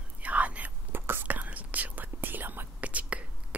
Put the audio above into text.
Yani bu kıskançlık değil ama gıcık.